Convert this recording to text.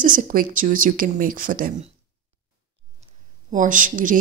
This is a quick juice you can make for them. Wash green.